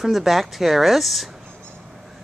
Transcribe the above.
From the back terrace.